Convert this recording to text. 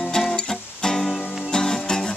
(no speech)